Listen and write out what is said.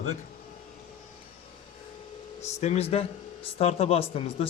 Sitemizde start'a bastığımızda.